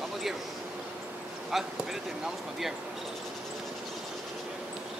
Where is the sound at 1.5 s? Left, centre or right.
Centre.